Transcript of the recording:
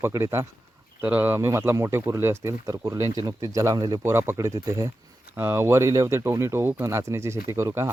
पकडिता. तर मी म्हटलं मोठे कुर्ले असतील, तर कुर्ल्यांची नुकतीच जलामलेली पोरा पकडीत होते. हे वर इले होते टोनी टोऊक नाचणीची शेती करू का.